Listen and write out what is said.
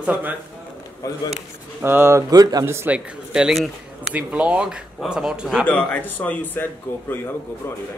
What's up, man? How's it going? Good. I'm just like telling the vlog what's about to happen. I just saw you said GoPro. You have a GoPro on you, right?